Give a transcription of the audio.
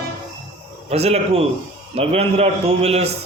ప్రజలకు నవ్యాంధ్ర two wheelers.